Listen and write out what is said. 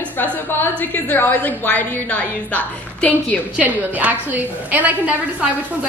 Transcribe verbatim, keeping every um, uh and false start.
Espresso pods because they're always like, why do you not use that? Thank you, genuinely, actually. And I can never decide which ones I